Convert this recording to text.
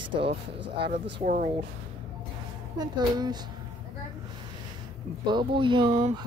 Stuff is out of this world. Mentos. Bubble Yum.